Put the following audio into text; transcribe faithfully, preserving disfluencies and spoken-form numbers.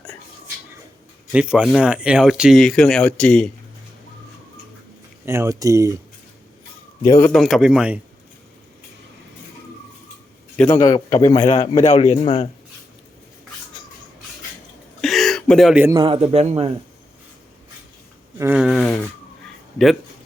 นี่ฝาหน้า แอล จี เครื่อง แอล จี แอล จี เดี๋ยวก็ต้องกลับไปใหม่ เดี๋ยวต้องกลับไปใหม่ละไม่ได้เอาเหรียญมา ไม่ได้เอาเหรียญมาเอาแต่แบงค์มา อ่า เดี๋ยว